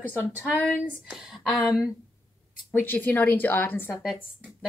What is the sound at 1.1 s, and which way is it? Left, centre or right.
Speech, centre.